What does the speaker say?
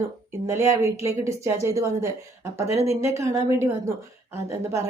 ഇന്നലെ ആ വീട്ടിലേക്ക് ഡിസ്ചാർജ് ചെയ്ത് വന്നത്. അപ്പം തന്നെ നിന്നെ കാണാൻ വേണ്ടി വന്നു അതെന്ന്.